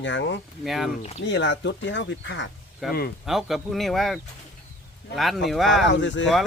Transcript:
หยัง แม่น นี่ล่ะจุดที่เฮาผิดพลาด ครับ เอากับผู้นี้ว่า หลานนี่ว่า ขอเล่าซื่อๆ ขอ